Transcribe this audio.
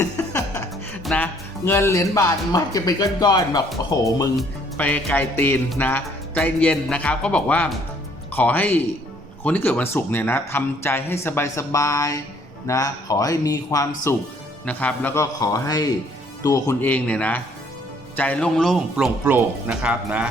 นะเงินเหรียญบาทมัดกันเป็นก้อนๆแบบโอ้โหมึงไปไกลตีนนะใจเย็นนะครับก็บอกว่า ขอให้คนที่เกิดวันศุกร์เนี่ยนะทำใจให้สบายๆนะขอให้มีความสุขนะครับแล้วก็ขอให้ตัวคุณเองเนี่ยนะ ใจโล่งๆโปร่งๆนะครับนะ